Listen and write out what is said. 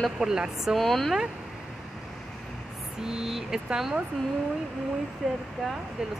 Por la zona. Sí, estamos muy, muy cerca de los